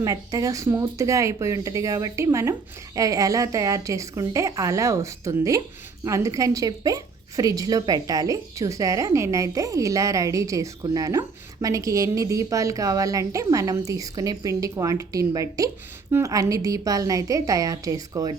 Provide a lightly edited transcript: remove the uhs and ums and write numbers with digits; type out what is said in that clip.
మెత్తగా స్మూత్గా అయిపోయి ఉంటుంది కాబట్టి మనం ఎలా తయారు చేసుకుంటే అలా వస్తుంది. అందుకని చెప్పి ఫ్రిడ్జ్లో పెట్టాలి. చూసారా, నేనైతే ఇలా రెడీ చేసుకున్నాను. మనకి ఎన్ని దీపాలు కావాలంటే మనం తీసుకునే పిండి క్వాంటిటీని బట్టి అన్ని దీపాలను అయితే తయారు చేసుకోవచ్చు.